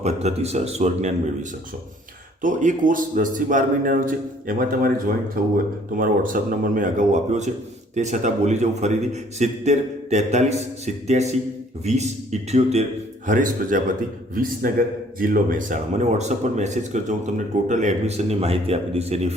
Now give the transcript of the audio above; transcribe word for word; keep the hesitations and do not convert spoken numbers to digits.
પદ્ધતિસર સ્વરજ્ઞાન મેળવી શકશો. તો એ કોર્સ દસથી બાર મહિનાનો છે. એમાં તમારે જોઈન્ટ થવું હોય તો મારો વોટ્સઅપ નંબર મેં અગાઉ આપ્યો છે, તે છતાં બોલી જાઉં ફરીથી: સિત્તેર તેતાલીસ સિત્યાસી વીસ ઇઠ્યોતેર, હરેશ પ્રજાપતિ, વિસનગર, જિલ્લો મહેસાણા. મને વોટ્સઅપ પર મેસેજ કરજો, હું તમને ટોટલ એડમિશનની માહિતી આપી દઈશ, એની.